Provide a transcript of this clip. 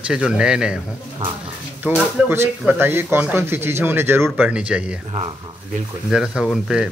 बच्चे जो नए नए हों, तो कुछ बताइए कौन कौन सी चीज़ें उन्हें ज़रूर पढ़नी चाहिए। हाँ हाँ बिल्कुल, ज़रा सा उन पे।